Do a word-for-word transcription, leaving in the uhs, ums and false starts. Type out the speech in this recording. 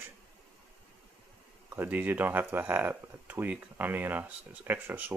'Cause these you don't have to have a tweak, I mean a extra source.